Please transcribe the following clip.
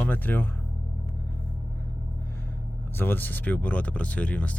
Заводиться з півоборота, працює рівно.